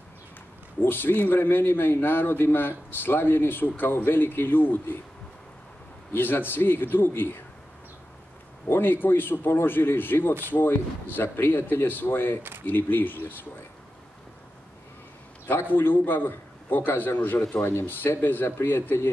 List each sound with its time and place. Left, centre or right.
0.8 s speech: left
6.1 s speech: left
8.6 s speech: left
15.7 s a man's voice: left
18.6 s a man's voice: left